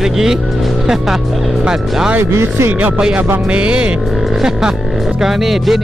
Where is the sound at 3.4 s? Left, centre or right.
Right.